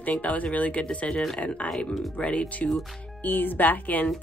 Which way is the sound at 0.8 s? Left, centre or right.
Left.